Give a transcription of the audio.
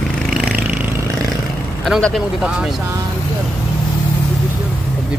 Anong dati mong detachment? Sa sir. Division.